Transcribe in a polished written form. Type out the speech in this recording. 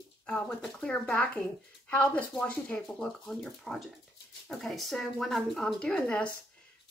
with the clear backing, how this washi tape will look on your project. Okay, so when I'm doing this,